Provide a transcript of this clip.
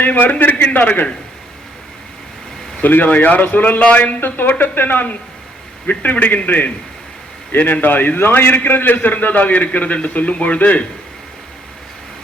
அறிந்திருக்கின்றார்கள். சொல்கிறார், யா ரசூலல்லாஹ், இந்த தோட்டத்தை நான் விட்டு விடுகின்றேன், ஏனென்றால் இதுதான் இருக்கிறதிலே சிறந்ததாக இருக்கிறது என்று சொல்லும் பொழுது.